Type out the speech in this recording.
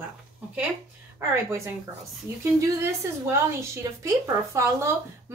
Okay? All right, boys and girls, you can do this as well on a sheet of paper. Follow